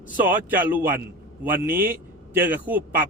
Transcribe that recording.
สจารุวรรณวันนี้เจอกับคู่ปรับ